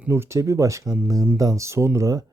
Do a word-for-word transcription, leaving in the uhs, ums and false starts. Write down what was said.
Nur Çebi başkanlığından sonra.